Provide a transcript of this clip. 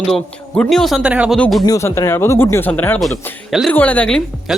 ಒಂದು good news ಅಂತಲೇ ಹೇಳ್ಬೋದು, ಗುಡ್ ನ್ಯೂಸ್ ಅಂತಲೇ ಹೇಳ್ಬೋದು, ಗುಡ್ ನ್ಯೂಸ್ ಅಂತಲೇ ಹೇಳ್ಬೋದು. ಎಲ್ರಿಗೂ ಒಳ್ಳೆಯದಾಗಲಿ.